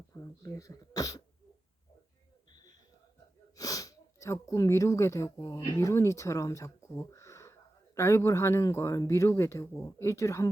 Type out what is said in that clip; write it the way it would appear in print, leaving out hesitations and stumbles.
그래서 자꾸 미루게 되고 미루니처럼 자꾸 라이브를 하는 걸 미루게 되고 일주일에 한